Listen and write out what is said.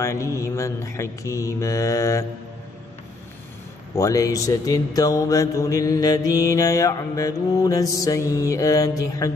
عليما حكيما. وليست التوبة للذين يعملون السيئات.